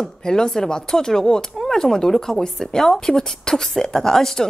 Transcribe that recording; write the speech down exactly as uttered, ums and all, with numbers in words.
밸런스를 맞춰주려고 정말 정말 노력하고 있으며 피부 디톡스에다가 아시죠?